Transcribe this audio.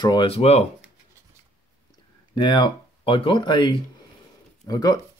Try as well. Now I got